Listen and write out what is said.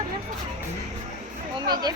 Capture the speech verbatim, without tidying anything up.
Mummy.